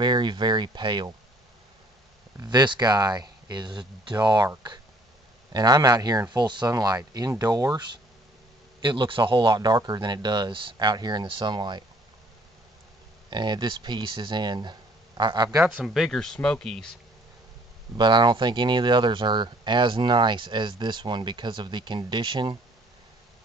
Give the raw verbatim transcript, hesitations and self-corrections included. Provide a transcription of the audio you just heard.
Very, very pale. This guy is dark. And I'm out here in full sunlight. Indoors, it looks a whole lot darker than it does out here in the sunlight. And this piece is in. I, I've got some bigger Smokies, but I don't think any of the others are as nice as this one because of the condition.